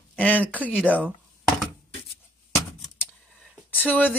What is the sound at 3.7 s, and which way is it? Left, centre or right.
Speech, left.